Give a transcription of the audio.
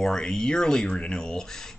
Or a yearly renewal.